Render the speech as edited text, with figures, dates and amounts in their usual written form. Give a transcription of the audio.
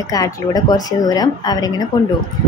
കാട്ടിലൂടെ കുറച്ച് ദൂരം അവരിങ്ങനെ കൊണ്ടുപോകും.